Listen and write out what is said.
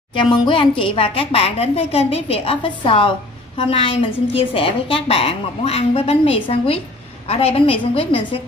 Chào mừng quý anh chị và các bạn đến với kênh Bếp Việt Official. Hôm nay mình xin chia sẻ với các bạn một món ăn với bánh mì sandwich. Ở đây bánh mì sandwich mình sẽ